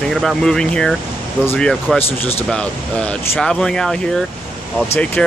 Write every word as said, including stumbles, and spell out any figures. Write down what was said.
Thinking about moving here, those of you who have questions just about uh, traveling out here, I'll take care.